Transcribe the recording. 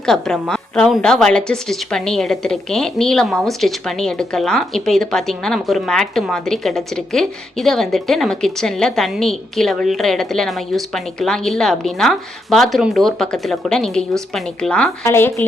அதுக்கப்புறமா ரவுண்டாக வளைச்சி ஸ்டிச் பண்ணி எடுத்திருக்கேன். நீளமாகவும் ஸ்டிச் பண்ணி எடுக்கலாம். இப்போ இது பார்த்திங்கன்னா நமக்கு ஒரு மேட்டு மாதிரி கிடச்சிருக்கு. இதை வந்துட்டு நம்ம கிச்சனில் தண்ணி கீழே விழுற இடத்துல நம்ம யூஸ் பண்ணிக்கலாம். இல்லை அப்படின்னா பாத்ரூம் டோர் பக்கத்தில் கூட நீங்கள் யூஸ் பண்ணிக்கலாம். பழைய.